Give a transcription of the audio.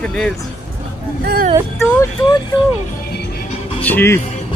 Nails. तू तू तू। छी।